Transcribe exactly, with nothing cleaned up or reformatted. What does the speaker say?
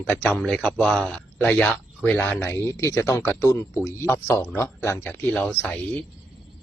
ประจำเลยครับว่าระยะเวลาไหนที่จะต้องกระตุ้นปุ๋ยรอบสองเนาะหลังจากที่เราใส่